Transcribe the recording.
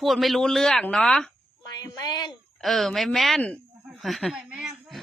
พูดไม่รู้เรื่องเนาะ ไม่แม่น เออ ไม่แม่น ไม่แม่น